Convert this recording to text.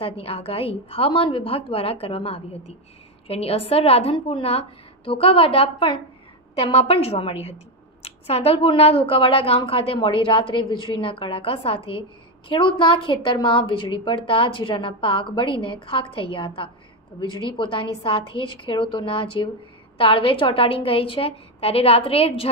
વરસાદની આગાહી હવામાન વિભાગ દ્વારા કરવામાં આવી હતી, જેની અસર રાધનપુરના ધોકાવાડા પણ તેમાં પણ જોવા મળી હતી. સાંતલપુરના ધોકાવાડા ગામ ખાતે મોડી રાત્રે વીજળીના કડાકા સાથે ખેડૂતના ખેતરમાં વીજળી પડતા જીરાના પાક બળીને ખાખ થઈ ગયા હતા. તો વીજળી પોતાની સાથે જ ખેડૂતોના જીવ તાળવે ચોંટાડી ગઈ છે, ત્યારે રાત્રે.